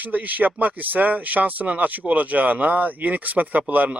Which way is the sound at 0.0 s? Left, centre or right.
Right.